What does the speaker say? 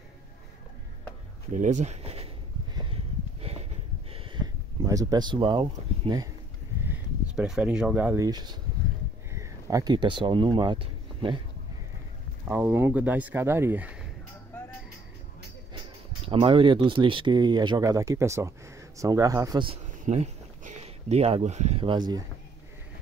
Beleza? Mas o pessoal, né? Eles preferem jogar lixos aqui, pessoal, no mato, né? Ao longo da escadaria. A maioria dos lixos que é jogado aqui, pessoal, são garrafas, né? De água vazia.